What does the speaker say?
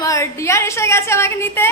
আমার ডিয়ার এসে গেছে আমাকে নিতে।